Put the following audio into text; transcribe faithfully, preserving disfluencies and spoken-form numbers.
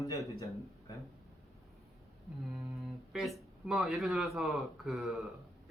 문제가 되지 않을까요? 음, 빼, 뭐 예를 들어서 그.